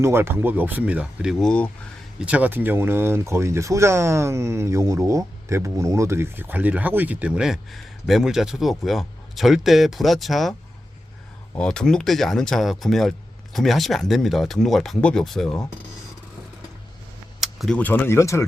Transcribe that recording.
등록할 방법이 없습니다. 그리고 이 차 같은 경우는 거의 이제 소장용으로 대부분 오너들이 그렇게 관리를 하고 있기 때문에 매물 자체도 없고요. 절대 불하차 등록되지 않은 차 구매하시면 안 됩니다. 등록할 방법이 없어요. 그리고 저는 이런 차를